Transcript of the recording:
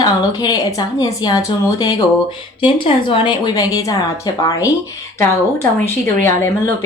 အောင်လုပ်ခဲ့တဲ့အကြောင်းညင်စရာဂျွန်မိုးတဲကိုပြင်းထန်စွာနဲ့ဝေဖန်ခဲ့ကြတာဖြစ်ပါတယ်။ဒါကိုတာဝန်ရှိသူတွေကလည်းမလွတ်